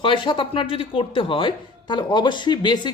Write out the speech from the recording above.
6-7 আপনার যদি করতে হয় তাহলে অবশ্যই বেসিক।